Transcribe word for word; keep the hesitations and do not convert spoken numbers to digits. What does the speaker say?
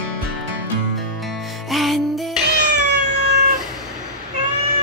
And it.